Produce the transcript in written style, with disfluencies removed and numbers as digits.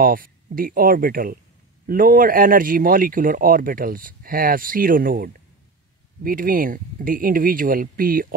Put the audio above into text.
Of the orbital. Lower energy molecular orbitals have zero node between the individual p.